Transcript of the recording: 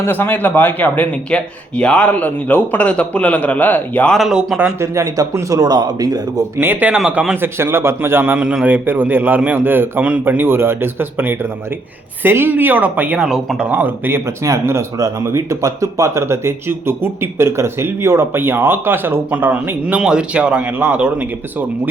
அந்த சமயத்தில் பாக்கியா அப்படியே நிற்க, யாரை நீ லவ் பண்ணுறது தப்பு இல்லைங்கிறல, யாரை லவ் பண்ணுறான்னு தெரிஞ்சா நீ தப்புன்னு சொல்லுடா அப்படிங்கிறாரு கோபி. நேத்தே நம்ம கமெண்ட் செக்ஷனில் பத்மஜா மேம் இன்னும் நிறைய பேர் வந்து எல்லாருமே வந்து கமெண்ட் பண்ணி ஒரு டிஸ்கஸ் பண்ணிட்டு இருந்த மாதிரி செல்வியோட பையனை லவ் பண்ணுறதான் அவருக்கு பெரிய பிரச்சனையாக இருக்குங்கிற சொல்றாரு. நம்ம வீட்டு 10 பாத்திரத்தை தேய்ச்சி கூட்டி பெருக்கிற செல்வியோட பையன் ஆகாஷை லவ் பண்ணுறான்னு இன்னமும் அதிர்ச்சி ஆகிறாங்க எல்லாம். அதோட இன்னைக்கு எபிசோட்.